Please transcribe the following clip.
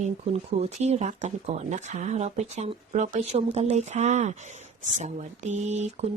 งคุณครูที่รักกันก่อนนะคะ เราไปชมกันเลยค่ะ สวัสดีคุณ